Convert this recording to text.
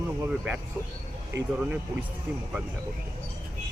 সম্পূর্ণভাবে ব্যর্থ এই ধরনের পরিস্থিতি মোকাবিলা করতে।